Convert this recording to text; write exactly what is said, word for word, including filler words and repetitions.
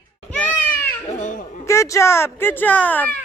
Good job, good job.